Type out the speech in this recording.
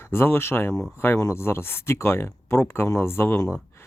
Залишаємо, хай воно зараз стікає. Пробка в нас заливна.